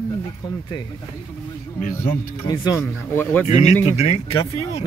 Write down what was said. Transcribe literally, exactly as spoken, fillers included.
De Comté. Maison de Maison. Wha- What's the You need to meaning? Drink coffee or?